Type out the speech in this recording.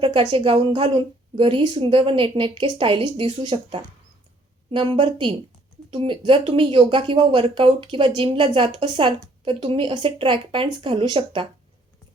प्रकारचे गाऊन घालून घरीही सुंदर व नीटनेटके स्टायलिश दिसू शकता. नंबर 3, जर तुम्ही योगा किंवा वर्कआउट किंवा जिमला जात असाल तर तुम्ही असे ट्रॅक पॅन्ट्स घालू शकता.